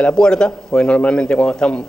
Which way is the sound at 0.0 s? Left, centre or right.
Centre.